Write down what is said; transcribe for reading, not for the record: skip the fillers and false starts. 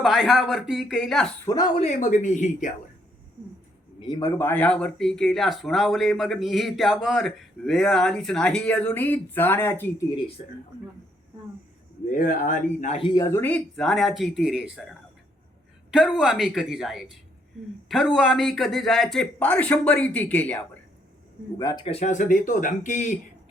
बाह्यावरती केल्या सुनावले मग मीही त्यावर. मी मग बाह्यावरती केल्या सुनावले मग मीही त्यावर. वेळ आलीच नाही अजूनही जाण्याची ती रे सरणावर. वेळ आली नाही अजूनही जाण्याची ती रे सरणावर. ठरवू आम्ही कधी जायचे, ठरवू आम्ही कधी जायचे पार शंभरी ती केल्यावर. उगाच कशास देतो धमकी.